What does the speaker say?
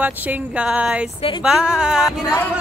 Watching, guys. Bye!